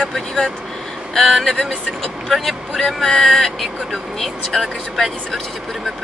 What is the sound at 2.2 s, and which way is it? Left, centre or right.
Speech, centre.